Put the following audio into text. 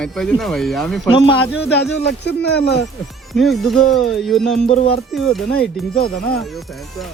माहित पाहिजे ना भाई, आम्ही मग माझ्या त्याच्यावर लक्षात नाही आलं. मी तुझं यो नंबर वरती होता ना, हिटिंगचा होता ना. फॅनचा.